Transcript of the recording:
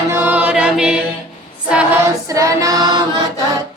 మనోరమే Sahasranama.